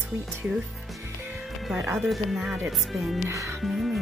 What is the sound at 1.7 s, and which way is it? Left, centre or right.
Speech, right.